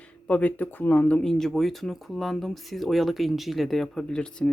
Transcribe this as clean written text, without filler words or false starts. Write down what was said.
Babette kullandığım inci boyutunu kullandım. Siz oyalık inciyle de yapabilirsiniz.